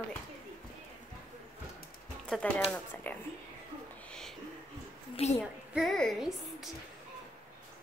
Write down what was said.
Okay. Set that down upside down. But first.